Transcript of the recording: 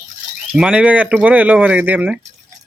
Money bag একটু বড় এলো ঘরে দিয়ে এমনি।